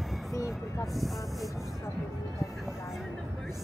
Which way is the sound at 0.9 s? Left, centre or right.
Centre.